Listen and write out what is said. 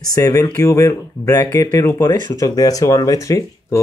7 কিউবের ব্র্যাকেটের উপরে সূচক দেওয়া আছে 1/3। তো